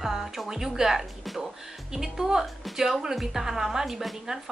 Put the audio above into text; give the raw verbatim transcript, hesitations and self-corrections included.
uh, cowok juga gitu. Ini tuh jauh lebih tahan lama dibandingkan.